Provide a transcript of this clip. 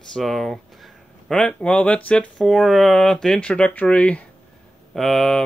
So, all right, well, that's it for the introductory.